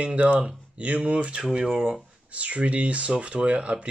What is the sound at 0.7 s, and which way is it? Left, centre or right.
Speech, right.